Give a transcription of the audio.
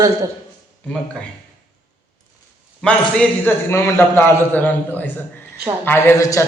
तर. मग काय, माणसं येते जाते, म्हणून म्हणलं आपलं आलं तर आणलं व्हायचं. चालेल. आल्याचा चहा.